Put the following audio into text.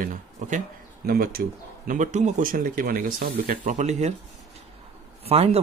Okay, number 2 मा क्वेसनले के भनेको छ? Look at properly here. Find the